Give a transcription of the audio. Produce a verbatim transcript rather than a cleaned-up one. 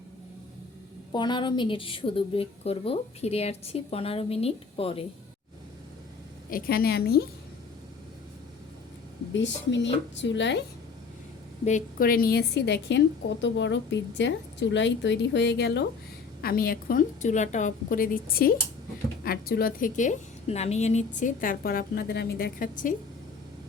পনেরো মিনিট শুধু বেক করব। ফিরে আসছি পনেরো মিনিট পরে। এখানে আমি বিশ মিনিট চুলায় বেক করে নিয়েছি। দেখেন কত বড় পিৎজা চুলাই তৈরি হয়ে গেল। আমি এখন চুলাটা অফ করে দিচ্ছি আর চুলা থেকে নামিয়ে নিচ্ছি। তারপর আপনাদের আমি দেখাচ্ছি।